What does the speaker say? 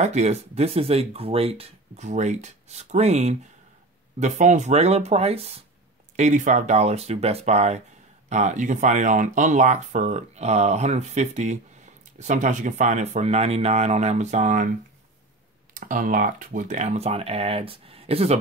Fact is, this is a great, great screen. The phone's regular price, $85 through Best Buy. You can find it on Unlockd for $150. Sometimes you can find it for $99 on Amazon, Unlockd with the Amazon ads. This is a